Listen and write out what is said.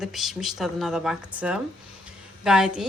Pişmiş, tadına da baktım. Gayet iyi.